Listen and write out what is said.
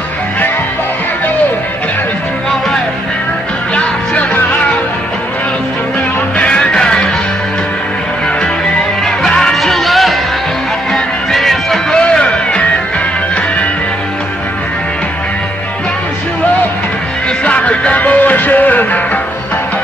Hang on, boy, I know that it's doing all right. Just like a young boy should.